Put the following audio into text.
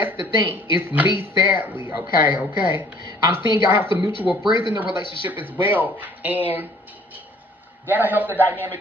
That's the thing. It's me, sadly. Okay, okay. I'm seeing y'all have some mutual friends in the relationship as well. And that'll help the dynamic.